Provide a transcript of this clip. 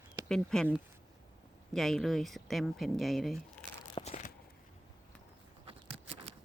เป็นแผ่น ใหญ่เลยสแตมแผ่นใหญ่เลย